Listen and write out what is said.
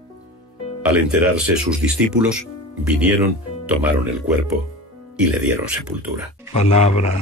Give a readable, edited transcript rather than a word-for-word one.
Al enterarse sus discípulos, vinieron, tomaron el cuerpo y le dieron sepultura. Palabra.